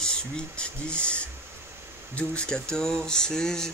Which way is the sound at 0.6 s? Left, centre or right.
Centre.